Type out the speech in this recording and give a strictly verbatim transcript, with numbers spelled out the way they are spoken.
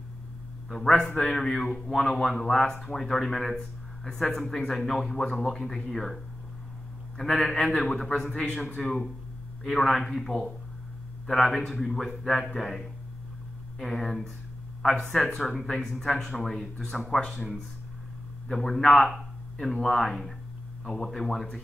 The rest of the interview, one oh one, the last twenty, thirty minutes, I said some things I know he wasn't looking to hear. And then it ended with the presentation to eight or nine people that I've interviewed with that day. And I've said certain things intentionally to some questions that were not in line of what they wanted to